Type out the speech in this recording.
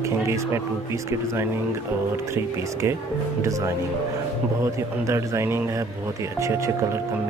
देखेंगे इसमें 2 पीस की डिज़ाइनिंग और 3 पीस के डिज़ाइनिंग। बहुत ही उम्दा डिज़ाइनिंग है, बहुत ही अच्छे अच्छे कलर।